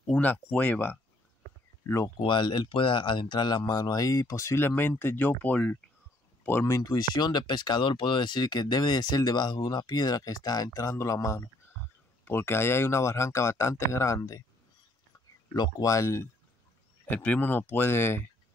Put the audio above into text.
Una cueva, lo cual él pueda adentrar la mano ahí. Posiblemente yo por mi intuición de pescador puedo decir que debe de ser debajo de una piedra que está entrando la mano, porque ahí hay una barranca bastante grande, lo cual el primo no puede.